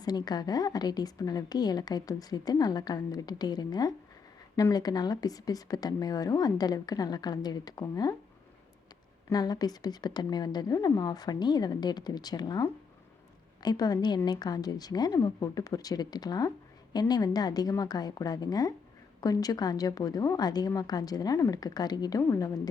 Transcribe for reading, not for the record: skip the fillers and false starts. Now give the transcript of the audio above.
வாசனைக்காக அரை டீஸ்பூன் அளவுக்கு ஏலக்காய் தூள் சேர்த்து நல்லா கலந்து விட்டுட்டே இருங்க. நம்மளுக்கு நல்லா பிசுபிசுப்பு தன்மை வரும். அந்த அளவுக்கு நல்லா கலந்து எடுத்துக்கோங்க. நல்லா பிசுபிசுப்பு தன்மை வந்ததும் நம்ம ஆஃப் பண்ணி இதை வந்து எடுத்து வச்சிடலாம். இப்போ வந்து எண்ணெய் காஞ்சிருச்சுங்க. நம்ம போட்டு பொரிச்சு எடுத்துக்கலாம். எண்ணெய் வந்து அதிகமாக காயக்கூடாதுங்க. கொஞ்சம் காஞ்சால் போதும். அதிகமாக காஞ்சதுன்னா நம்மளுக்கு கருகிடும், உள்ளே வந்து.